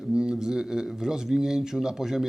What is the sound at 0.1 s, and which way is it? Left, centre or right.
Speech, centre.